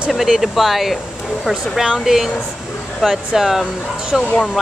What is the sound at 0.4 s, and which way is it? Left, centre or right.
Speech, centre.